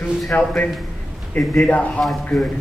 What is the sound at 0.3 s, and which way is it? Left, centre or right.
Speech, left.